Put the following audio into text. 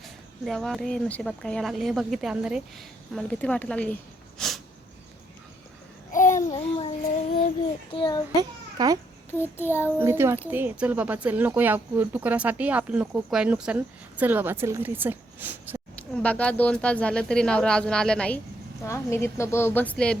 देवा रे, नशिबात काय या लागले. हे बघ किती अंधार आहे, मला भीती वाटायला लागली. काय? भीती वाटते. चल बाबा चल, नको या डुकरासाठी आपलं नको काय नुकसान. चल बाबा चल, घरी चल. बघा, 2 तास झालं तरी नवरा अजून आला नाही. हां, मी तिथनं बसले.